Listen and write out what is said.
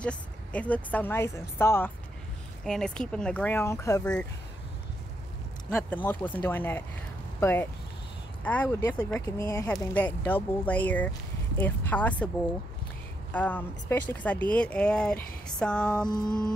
It looks so nice and soft, and it's keeping the ground covered. Not the mulch wasn't doing that, but I would definitely recommend having that double layer if possible, especially because I did add some.